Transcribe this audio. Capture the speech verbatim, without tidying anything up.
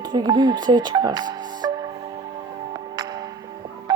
Gibi yükseğe çıkarsınız.